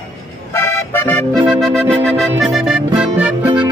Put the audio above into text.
(no speech)